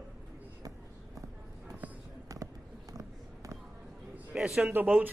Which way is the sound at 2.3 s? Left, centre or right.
Right.